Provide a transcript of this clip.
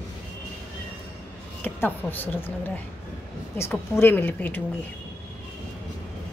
कितना खूबसूरत लग रहा है। इसको पूरे में लपेटूंगी।